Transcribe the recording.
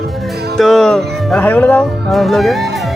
তো হাই বলে দাও আমার ব্লগে।